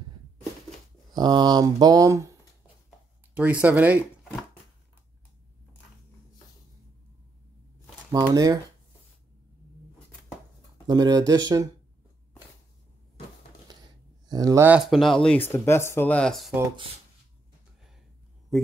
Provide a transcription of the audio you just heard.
Boehm 378 Mountaineer limited edition. And last but not least, the best for last, folks. We